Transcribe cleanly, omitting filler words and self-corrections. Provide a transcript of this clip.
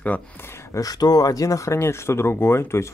Что один охраняет, что другой, то есть.